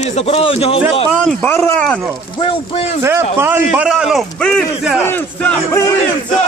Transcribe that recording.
Забрали в нього владу. Це пан Баранов! Ви вбивця! Це пан Баранов! Вбивця! Вбивця!